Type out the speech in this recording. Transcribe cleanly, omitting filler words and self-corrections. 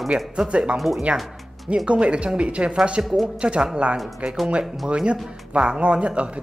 Đặc biệt rất dễ bám bụi nha. Những công nghệ được trang bị trên flagship cũ chắc chắn là những cái công nghệ mới nhất và ngon nhất ở thời.